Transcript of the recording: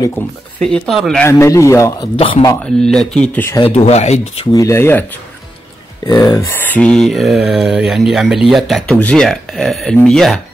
عليكم. في إطار العملية الضخمة التي تشهدها عدة ولايات في يعني عمليات تاع توزيع المياه.